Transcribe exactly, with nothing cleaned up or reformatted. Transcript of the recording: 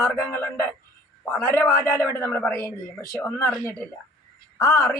മാർഗങ്ങളുണ്ട്. വളരെ വാചാലമായിട്ട് നമ്മൾ പറയുകയും ചെയ്യും. പക്ഷെ ഒന്നറിഞ്ഞിട്ടില്ല. ആ അറി.